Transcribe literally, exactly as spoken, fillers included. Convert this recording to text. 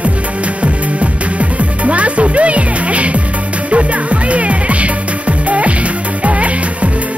Masuk duye, duda oye, eh, eh.